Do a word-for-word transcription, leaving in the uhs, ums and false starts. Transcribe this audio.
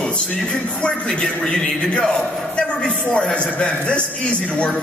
So you can quickly get where you need to go. Never before has it been this easy to work.